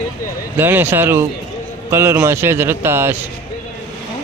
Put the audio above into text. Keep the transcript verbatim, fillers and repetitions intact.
દાણે સારું, કલરમાં છે જ રતાશ.